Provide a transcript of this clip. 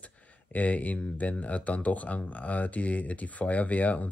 Wenn dann doch die Feuerwehr und